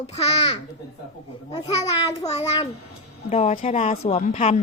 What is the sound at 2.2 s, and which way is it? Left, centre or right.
A woman's voice, left.